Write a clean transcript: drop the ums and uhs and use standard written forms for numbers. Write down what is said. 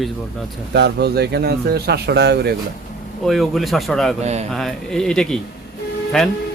আচ্ছা। তারপর যেখানে আছে 700 টাকা করে এগুলো। ওগুলি 700 টাকা করে। হ্যাঁ। হ্যাঁ, এটা কি ফ্যান?